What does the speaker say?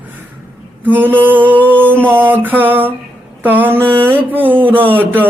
ধুলো মাখা তানপুরাটা।